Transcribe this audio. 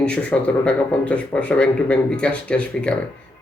317 টাকা 50 পয়সা bank to bank bKash cash পিকআপে।